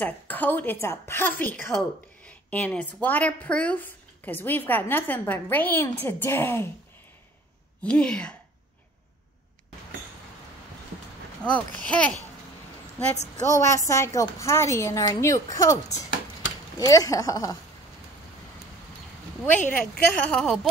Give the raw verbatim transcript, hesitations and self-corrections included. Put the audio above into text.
A coat, it's a puffy coat, and it's waterproof because we've got nothing but rain today. Yeah. Okay, let's go outside, go potty in our new coat. Yeah. Way to go.